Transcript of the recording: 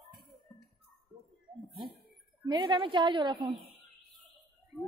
मेरे बैग में चार्ज हो रहा फोन।